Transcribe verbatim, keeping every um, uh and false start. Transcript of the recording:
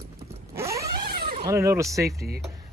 On a note of safety,